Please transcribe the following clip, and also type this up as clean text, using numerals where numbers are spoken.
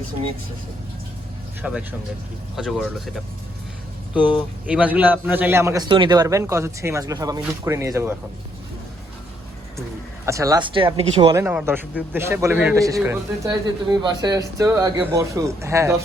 কিছু মিক্স আছে। সব একসঙ্গে আর কি, হযবরল সেট। তো এই মাছগুলো আপনারা চাইলে আমার কাছ থেকেও নিতে পারবেন, কজ হচ্ছে এই মাছগুলো সব আমি লুট করে নিয়ে যাবো এখন। আচ্ছা, লাস্টে আপনি কিছু বলেন আমার দর্শকদের উদ্দেশ্যে, বলে ভিডিওটা শেষ করেন। বলতে চাই যে তুমি বাসায় আসছো, আগে বসো। হ্যাঁ।